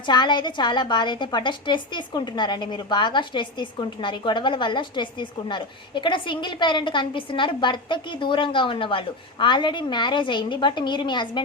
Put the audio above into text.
చాలా అయితే చాలా బాధ అయితే పడ్డ స్ట్రెస్ తీసుకుంటున్నారండి. మీరు బాగా స్ట్రెస్ తీసుకుంటున్నారు. ఈ గొడవల వల్ల స్ట్రెస్ తీసుకుంటున్నారు. ఇక్కడ సింగిల్ పేరెంట్ కనిపిస్తున్నారు, భర్తకి దూరంగా ఉన్న వాళ్ళు. ఆల్రెడీ మ్యారేజ్ అయింది, బట్ మీరు మీ హస్బెండ్.